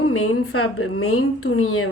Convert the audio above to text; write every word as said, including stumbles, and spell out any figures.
Main ஃபேப் main துணியை.